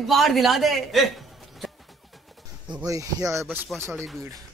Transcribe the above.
बार दिला दे। तो भाई यह है बस पास वाली भीड़।